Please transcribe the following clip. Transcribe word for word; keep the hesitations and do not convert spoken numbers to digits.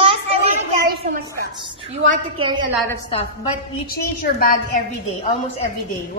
I want to carry so much stuff. You want to carry a lot of stuff, but you change your bag every day, almost every day.